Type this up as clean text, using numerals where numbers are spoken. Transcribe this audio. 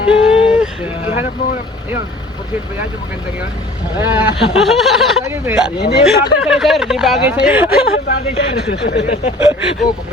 Ihanap mo, ayun, for sale ba yan? Yung magandang yun? Ayun eh. Hindi yung bagay sa'yo, sir. Hindi bagay sa'yo. Hindi yung bagay, sir. Go.